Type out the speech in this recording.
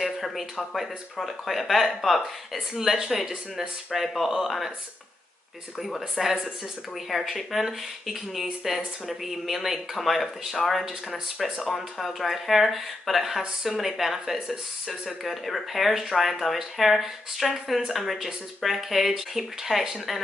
You've heard me talk about this product quite a bit, but it's literally just in this spray bottle and it's basically what it says. It's just like a wee hair treatment. You can use this whenever you mainly come out of the shower and just kind of spritz it on towel dried hair, but it has so many benefits. It's so, so good. It repairs dry and damaged hair, strengthens and reduces breakage, heat protection in